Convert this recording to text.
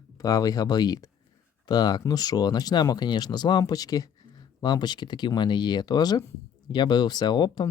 Правий габарит. Так, ну що, почнемо, звісно, з лампочки. Лампочки такі в мене є теж. Я беру все оптом.